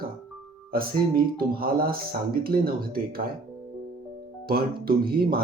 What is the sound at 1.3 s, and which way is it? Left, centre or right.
Speech, right.